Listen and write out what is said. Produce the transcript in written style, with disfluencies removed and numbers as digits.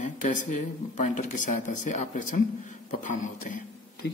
कैसे पॉइंटर की सहायता से ऑपरेशन परफॉर्म होते हैं। ठीक।